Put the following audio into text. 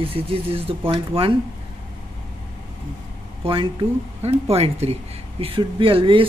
ECG. This is the 0.1, 0.2 and 0.3. It should be always.